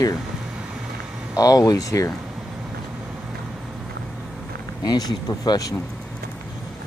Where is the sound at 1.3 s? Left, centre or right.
Left.